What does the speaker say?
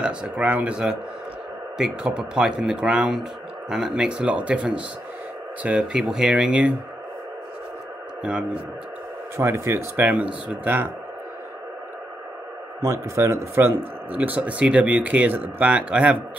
That's a ground, there's a big copper pipe in the ground, and that makes a lot of difference to people hearing you. Now, I've tried a few experiments with that. Microphone at the front, it looks like the CW key is at the back. I have